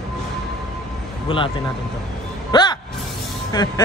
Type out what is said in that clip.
Gulatin natin to. Ah!